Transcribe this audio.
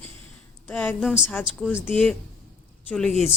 তো একদম সাজগোজ দিয়ে চলে গিয়েছি।